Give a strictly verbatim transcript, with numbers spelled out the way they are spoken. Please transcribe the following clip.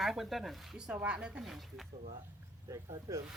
เพิ่นต้นน่ะ วิศวะเลยท่านนี่ วิศวะแต่ค่าเทอม